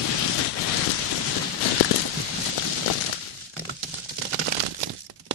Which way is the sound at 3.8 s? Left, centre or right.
Right.